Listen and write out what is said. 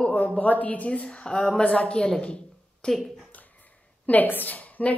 बहुत ये चीज मजाकिया लगी। ठीक, नेक्स्ट।